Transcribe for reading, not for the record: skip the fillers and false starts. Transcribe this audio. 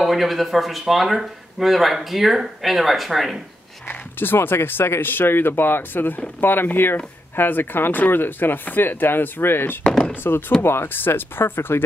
When you'll be the first responder, remember the right gear and the right training. Just want to take a second to show you the box. So the bottom here has a contour that's going to fit down this ridge, so the toolbox sets perfectly.